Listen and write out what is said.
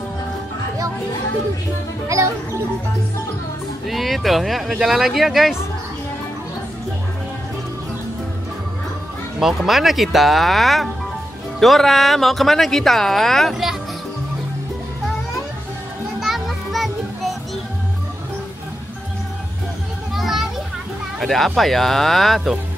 Halo. Itu ya, jalan lagi ya guys. Mau kemana kita? Dora, mau kemana kita? Ada apa ya? Tuh.